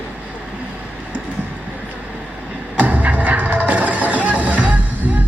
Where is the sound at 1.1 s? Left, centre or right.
Right.